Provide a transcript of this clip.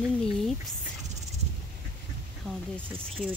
Leaves. Oh, this is huge.